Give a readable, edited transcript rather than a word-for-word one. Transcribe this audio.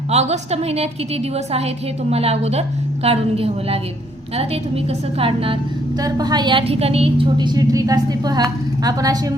August महिन्यात किती दिवस आहेत हे तुम्हाला अगोदर काढून घ्यावं लागेल. आता ते तुम्ही कसं काढणार? तर पहा, या ठिकाणी छोटीशी ट्रिक असते. पहा, आपण असे.